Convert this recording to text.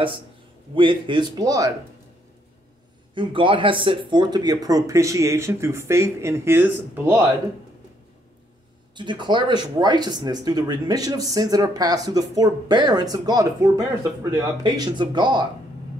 Us with his blood, whom God has set forth to be a propitiation through faith in his blood, to declare his righteousness through the remission of sins that are passed through the forbearance of God, the forbearance, the patience of God.